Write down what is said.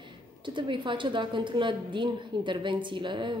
Ce te vei face dacă într-una din intervențiile